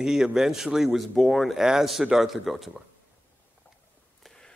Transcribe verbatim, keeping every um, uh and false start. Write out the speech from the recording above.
He eventually was born as Siddhartha Gautama.